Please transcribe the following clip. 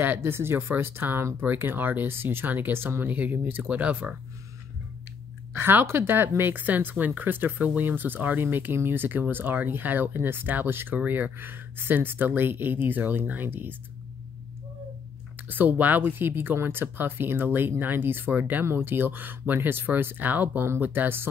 That this is your first time breaking artists, you're trying to get someone to hear your music, whatever. How could that make sense when Christopher Williams was already making music and was already had an established career since the late 80s, early 90s? So why would he be going to Puffy in the late 90s for a demo deal when his first album with that song